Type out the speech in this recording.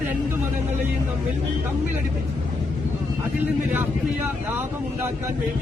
രണ്ടു മതങ്ങളെയും തമ്മിലടിപ്പിച്ചു അതിൽ നിന്ന് രാഷ്ട്രീയ ലാഭമുണ്ടാക്കാൻ വേണ്ടി.